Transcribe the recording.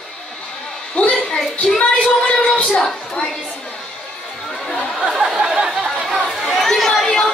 모든 김마리 소원을 좀 합시다. 알겠습니다. 김마리요.